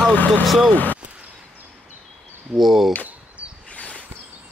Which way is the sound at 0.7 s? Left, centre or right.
Left.